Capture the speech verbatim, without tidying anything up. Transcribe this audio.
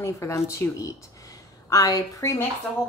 For them to eat. I pre-mixed a whole